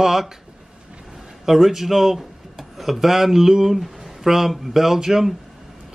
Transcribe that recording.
Original Van Loon from Belgium.